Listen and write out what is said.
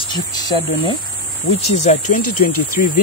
Gift Chardonnay, which is a 2023.